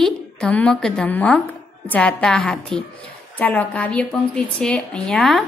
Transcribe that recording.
ધમક ધમક જાતા હાથી. ચાલો, આ કાવ્ય પંક્તિ છે અહીંયા.